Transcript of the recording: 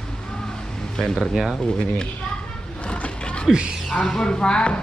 Fendernya, ini. Ampun, Pak.